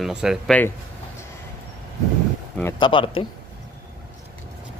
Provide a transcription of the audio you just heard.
No se despegue. En esta parte.